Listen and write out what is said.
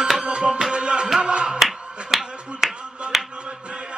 Como Pompeya. Lava. Estás escuchando a la nueva estrella.